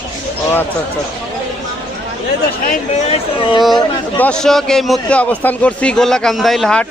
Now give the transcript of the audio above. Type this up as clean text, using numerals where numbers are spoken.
ও আচ্ছা আচ্ছা। তো দর্শক, এই মুহূর্তে অবস্থান করছি গোলাকান্দাইল হাট।